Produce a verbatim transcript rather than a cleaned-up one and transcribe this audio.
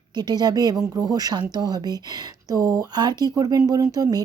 কেটে যাবে এবং গ্রহ শান্ত হবে। তো আর কি করবেন বলুন তো?